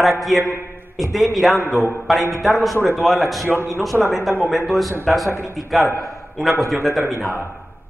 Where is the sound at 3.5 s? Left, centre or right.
Right.